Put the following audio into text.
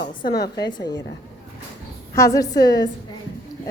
Sən arxaya, sən yerə. Hazırsınız?